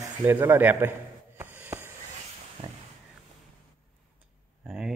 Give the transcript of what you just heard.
Lên rất là đẹp đây. Đấy.